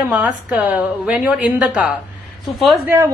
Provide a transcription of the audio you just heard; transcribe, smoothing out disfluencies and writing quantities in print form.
Mask when you're in the car. So first they are.